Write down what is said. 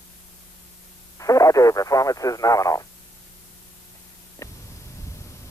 Roger, performance is nominal.